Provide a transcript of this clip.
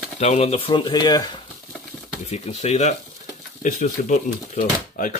Down on the front here, if you can see that, it's just a button. So I